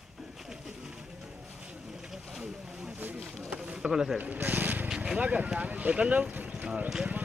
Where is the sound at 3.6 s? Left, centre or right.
Centre.